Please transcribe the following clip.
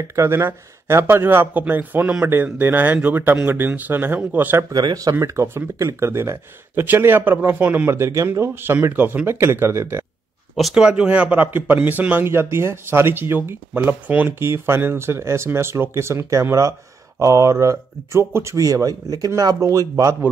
कर देना है। यहाँ पर जो है आपको अपना एक फ़ोन नंबर देना है, जो भी टर्म कंडीशन है उनको एक्सेप्ट करके सबमिट के ऑप्शन पे क्लिक कर देना है। तो चलिए यहाँ पर अपना फ़ोन नंबर दे के हम जो सबमिट के ऑप्शन पे क्लिक कर देते हैं। उसके बाद जो है यहाँ पर आपकी परमिशन मांगी जाती है सारी चीज़ों की, मतलब फ़ोन की, financial, SMS, location, camera और जो कुछ भी है भाई। लेकिन मैं आप लोगों को एक बात बोलूँ।